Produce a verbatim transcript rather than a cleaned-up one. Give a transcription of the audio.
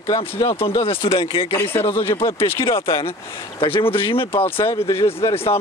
K nám přidal Tonda ze Studenky, který se rozhodl, že půjde pěšky do Aten, takže mu držíme palce, vydrželi jste tady s námi.